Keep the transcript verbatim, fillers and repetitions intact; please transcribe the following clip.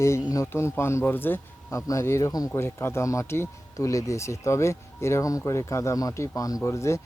এই নতুন পান বর্জ্যে আপনার এরকম করে কাদা মাটি তুলে দিয়েছে। তবে এরকম করে কাদা মাটি পান বর্জ্যে।